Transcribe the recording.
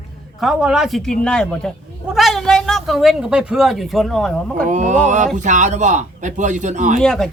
เขาว่าลาสิกินได้บ่ใช่บ่ได้เลยเนาะ กลางเว็นก็ไปเพื่ออยู่สวนอ้อย มันก็บ่เว้าเลย ผู้สาวนะบ่ ไปเพื่ออยู่สวนอ้อย เมียก็